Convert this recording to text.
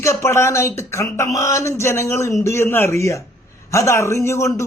പ്പെടാനായിട്ട് കണ്ടമാനം ജനങ്ങൾ ഉണ്ട് എന്നറിയാം. അതറിഞ്ഞുകൊണ്ട്.